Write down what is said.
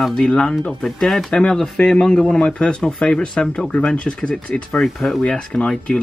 Have the Land of the Dead. Then we have the Fearmonger, one of my personal favourite Seventh Doctor adventures, because it's very Pertwee-esque and I do